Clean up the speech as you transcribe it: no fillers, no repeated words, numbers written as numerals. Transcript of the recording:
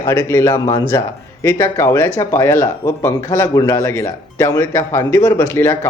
अडकलेला मांजा येत्या कावळ्याच्या पायाला व पंखाला गुंडाळला गेला. त्यामुळे त्या फांदीवर बसलेल्या.